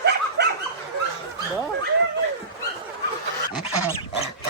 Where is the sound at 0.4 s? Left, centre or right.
Right.